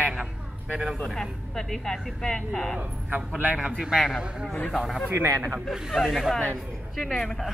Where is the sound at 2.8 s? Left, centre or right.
Right.